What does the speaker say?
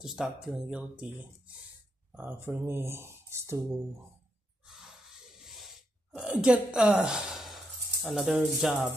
To stop feeling guilty, for me is to get another job.